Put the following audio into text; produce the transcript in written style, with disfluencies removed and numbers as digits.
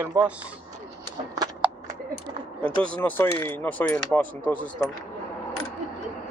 El boss. Entonces no soy el boss, entonces.